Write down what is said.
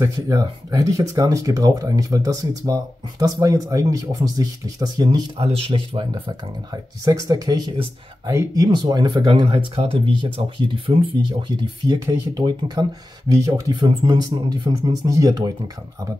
Ja, hätte ich jetzt gar nicht gebraucht eigentlich, weil das war jetzt eigentlich offensichtlich, dass hier nicht alles schlecht war in der Vergangenheit. Die 6 der Kelche ist ebenso eine Vergangenheitskarte, wie ich jetzt auch hier die 5, wie ich auch hier die 4 Kelche deuten kann, wie ich auch die 5 Münzen und die 5 Münzen hier deuten kann. Aber